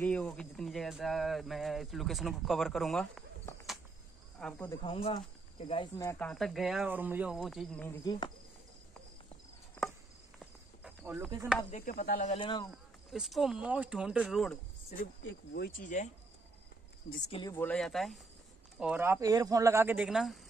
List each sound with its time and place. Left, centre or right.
0.0 s speech: centre
4.4 s speech: centre
4.8 s speech: left
10.4 s a sound: centre
11.3 s speech: centre
11.7 s speech: left; by 12.6 s centre
12.7 s speech: centre
15.2 s speech: left
15.8 s speech: left
17.3 s speech: centre